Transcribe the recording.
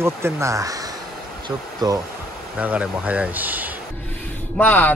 濁ってんな。ちょっと流れも速いし。まあ。